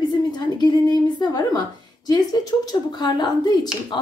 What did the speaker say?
Bizim hani geleneğimizde var ama cezve çok çabuk harlandığı için.